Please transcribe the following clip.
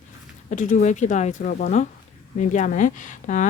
အတူတူပဲဖြစ်သွားပြီဆိုတော့ပေါ့နော်မင်းပြမယ်ဒါ။